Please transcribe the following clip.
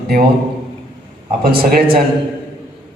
देवो. आपण सगळेच जण.